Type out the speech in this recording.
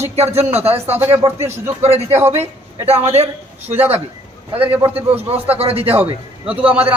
শিক্ষার জন্য তাদের স্নাতকে ভর্তির সুযোগ করে দিতে হবে, এটা আমাদের সোজা দাবি। তাদেরকে ভর্তির ব্যবস্থা করে দিতে হবে, নতুবা আমাদের।